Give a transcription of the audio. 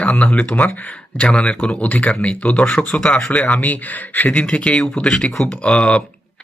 আর না হলে তোমার জানানোর কোনো অধিকার নেই। তো দর্শক শ্রোতা, আসলে আমি সেদিন থেকে এই উপদেশটি খুব